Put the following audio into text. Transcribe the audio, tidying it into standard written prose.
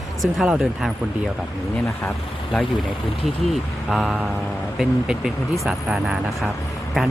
ซึ่งถ้าเราเดินทางคนเดียวแบบนี้เนี่ยนะครับเราอยู่ในพื้นที่ที่ เป็นพื้นที่สาธารณะนะครับ การ